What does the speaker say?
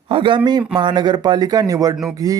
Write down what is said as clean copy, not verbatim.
आगामी महानगरपालिका निवडणूक ही.